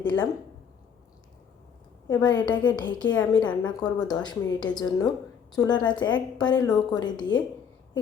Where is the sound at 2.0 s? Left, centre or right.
Centre.